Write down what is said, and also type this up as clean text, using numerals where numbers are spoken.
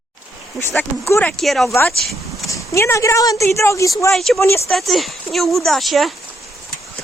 Muszę tak w górę kierować. Nie nagrałem tej drogi, słuchajcie, bo niestety nie uda się.